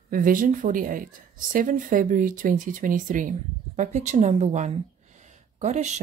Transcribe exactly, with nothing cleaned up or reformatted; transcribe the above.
Vision forty-eight, seven February twenty twenty-three. By picture number one, God is